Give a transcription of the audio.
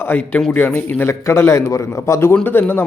Item കൂടിയാണ് ഈ നിലക്കടല എന്ന് പറയുന്നത്. അപ്പോൾ അതുകൊണ്ട് തന്നെ.